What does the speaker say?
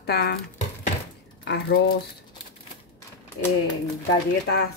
Arroz, galletas.